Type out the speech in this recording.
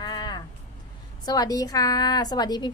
สวัสดีค่ะ สวัสดีพี่